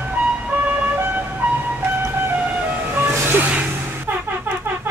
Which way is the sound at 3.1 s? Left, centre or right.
Right.